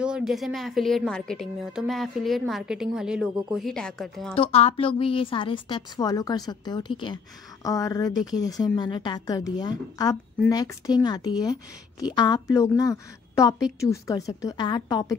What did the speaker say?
जो जैसे मैं एफिलिएट मार्केटिंग में हूँ तो मैं एफिलिएट मार्केटिंग वाले लोगों को ही टैग करती हूँ। तो आप लोग भी ये सारे स्टेप्स फॉलो कर सकते हो, ठीक है। और देखिए जैसे मैंने टैग कर दिया है। अब नेक्स्ट थिंग आती है कि आप लोग ना टॉपिक चूज़ कर सकते हो, ऐड टॉपिक।